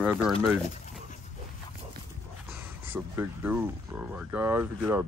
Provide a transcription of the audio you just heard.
Out there in Navy. It's a big dude. Oh my God, I forget how